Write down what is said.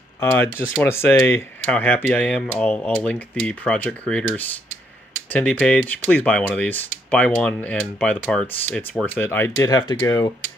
I just want to say how happy I am. I'll link the Project Creators Tindie page. Please buy one of these. Buy one and buy the parts. It's worth it. I did have to go.